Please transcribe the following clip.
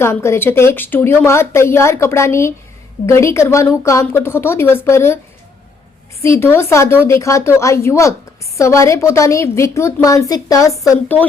કામ કરે છે. તે એક સ્ટુડિયોમાં તૈયાર કપડાની ગડી કરવાનું કામ કરતો હતો. દિવસભર સીધો સાધો દેખાતો આ યુવક સવારે પોતાની વિકૃત માનસિકતા સંતોષ.